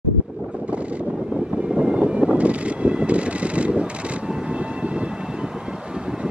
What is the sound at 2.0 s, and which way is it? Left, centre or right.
Vehicle, right.